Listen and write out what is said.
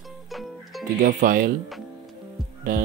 Tiga file dan.